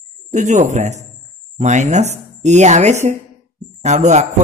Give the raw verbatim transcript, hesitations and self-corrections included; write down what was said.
તો જુઓ friends, minus એ આવે છે, આડો આખો.